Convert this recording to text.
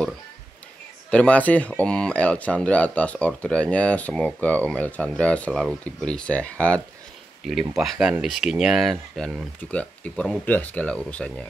Terima kasih Om El Chandra atas orderannya. Semoga Om El Chandra selalu diberi sehat, dilimpahkan rezekinya, dan juga dipermudah segala urusannya.